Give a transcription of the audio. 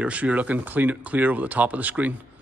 So you're looking clear over the top of the screen.